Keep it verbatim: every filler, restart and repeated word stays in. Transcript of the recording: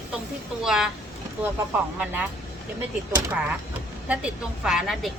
ตรงที่ตัว ตัวกระป๋องมันนะจะไม่ติดตรงฝา ถ้าติดตรงฝานะเด็ก